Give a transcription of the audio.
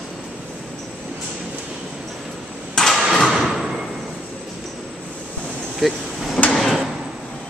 Okay.